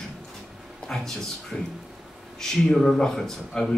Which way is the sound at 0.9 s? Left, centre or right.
Centre.